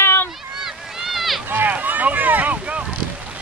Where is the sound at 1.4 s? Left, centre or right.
Right.